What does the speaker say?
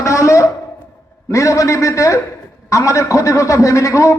হলো নীরবে নিবৃত্তে আমাদের ক্ষতিগ্রস্ত ফ্যামিলিগুলো।